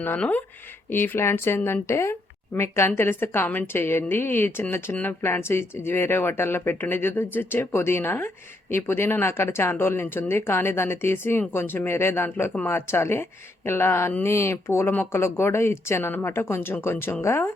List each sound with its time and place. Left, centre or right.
0.2 s speech: left
0.9 s a woman's voice: left